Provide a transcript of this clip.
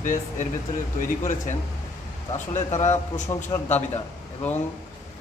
Space এর ভেতরে তৈরি করেছেন, তা আসলে তারা প্রশংসার দাবিদার এবং।